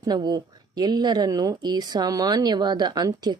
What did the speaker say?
ಎಲ್ಲರನ್ನೂ ಈ ಸಾಮಾನ್ಯವಾದ ಅಂತ್ಯಕ್ಕೆ.